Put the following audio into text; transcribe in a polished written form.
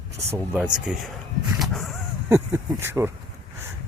Солдатський. Вчора.